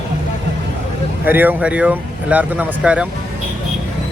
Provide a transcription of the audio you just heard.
ഹരി ഓം, ഹരി ഓം. എല്ലാവർക്കും നമസ്കാരം.